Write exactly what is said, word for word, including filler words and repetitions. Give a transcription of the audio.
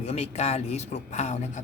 รืออเมริกาหรือสรุปพาวนะครับ